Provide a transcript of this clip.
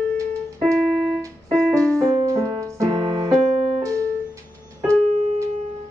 (no speech)